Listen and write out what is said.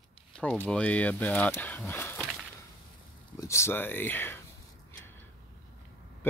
Probably about, let's say,